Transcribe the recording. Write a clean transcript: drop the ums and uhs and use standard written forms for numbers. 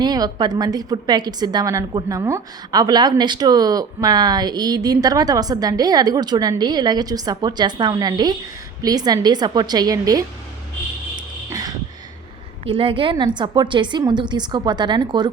ఒక 10 మందికి food packets ఇద్దామని అనుకుంటున్నాము. ఆ వ్లాగ్ నెక్స్ట్ మా ఈ దీని తర్వాత వస్తుందండి, అది కూడా చూడండి. ఇలాగే చూసి సపోర్ట్ చేస్తూ ఉండండి ప్లీజ్ అండి, సపోర్ట్ చేయండి. ఇలాగే నన్ను సపోర్ట్ చేసి ముందుకు తీసుకోపోతారని.